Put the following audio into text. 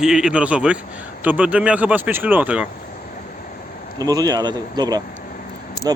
Jednorazowych, to będę miał chyba z 5 kilo tego. No może nie, ale to, dobra.